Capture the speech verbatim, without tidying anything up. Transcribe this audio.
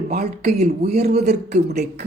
வாழ்க்கையில் உயர்வதற்கு உம்முடைய.